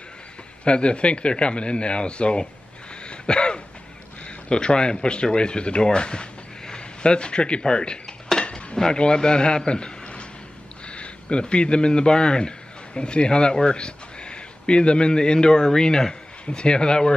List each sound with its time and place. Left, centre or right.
0.7 s speech: left
3.1 s throat clearing: left
4.5 s speech: left
6.7 s dishes: left
8.7 s speech: left
9.7 s a sound: left
10.9 s a man's voice: left